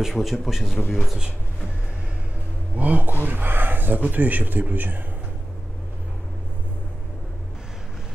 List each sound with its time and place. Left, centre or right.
0.0 s a man's voice: centre
2.8 s speech: right